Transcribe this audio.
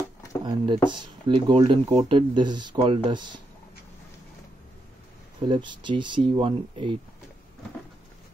And it's fully golden coated. This is called as Philips GC18.